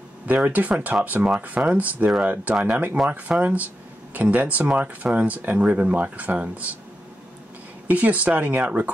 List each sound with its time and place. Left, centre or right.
0.3 s speech: right
7.9 s speech: right